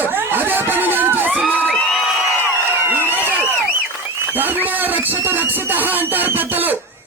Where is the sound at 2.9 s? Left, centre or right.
Right.